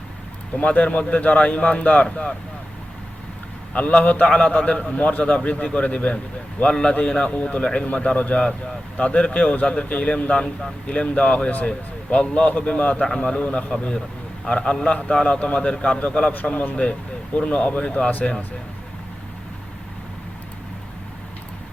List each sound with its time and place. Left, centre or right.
0.5 s a man's voice: left
3.7 s a man's voice: left
13.1 s a man's voice: centre
17.3 s a man's voice: left